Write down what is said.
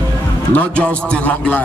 Not just the long life.